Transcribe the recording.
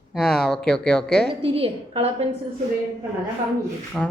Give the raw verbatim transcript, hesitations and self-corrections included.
ആ, okay okay okay. തിരികെ colour pencils ഉപയോഗിക്കണ്ട, ഞാൻ പറഞ്ഞില്ലേ?